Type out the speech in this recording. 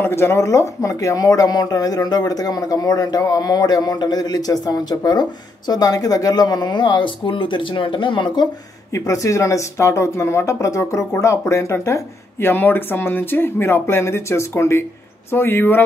మనకు జనవరిలో మనకి అమ్మఒడి అమౌంట్ అనేది రెండో విడతగా మనకు అమ్మఒడి అమౌంట్ అనేది రిలీజ్ చేస్తామని చెప్పారు. సో దానికి దగ్గరలో మనము ఆ స్కూళ్ళు తెరిచిన వెంటనే మనకు ఈ ప్రొసీజర్ అనేది స్టార్ట్ అవుతుంది అనమాట. ప్రతి ఒక్కరూ కూడా అప్పుడు ఏంటంటే ఈ అమ్మఒడికి సంబంధించి మీరు అప్లై అనేది చేసుకోండి. సో ఈ వివరాలు.